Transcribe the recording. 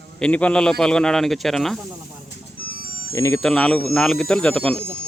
ఎన్ని పనులలో పాల్గొనడానికి వచ్చారన్న? ఎన్ని గిత్తలు? నాలుగు గిత్తలు జత పనులు.